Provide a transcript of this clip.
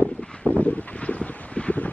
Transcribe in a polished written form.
(no speech)